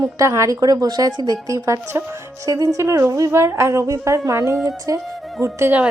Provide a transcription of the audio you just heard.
মুখটা হাঁড়ি করে বসে আছি, দেখতেই পাচ্ছ। সেদিন ছিল রবিবার, আর রবিবার মানেই হচ্ছে ঘুরতে যাওয়া।